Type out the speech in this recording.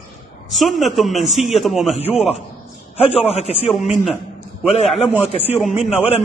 سنة منسية ومهجورة هجرها كثير منا ولا يعلمها كثير منا ولم.